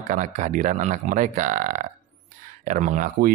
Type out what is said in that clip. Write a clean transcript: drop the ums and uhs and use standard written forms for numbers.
Karena kehadiran anak mereka. R mengakui.